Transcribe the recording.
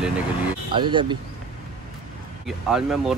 लेने के लिए। आ जाओ अभी। आज मैं।